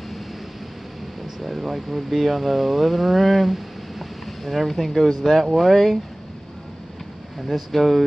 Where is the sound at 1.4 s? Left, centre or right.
Centre.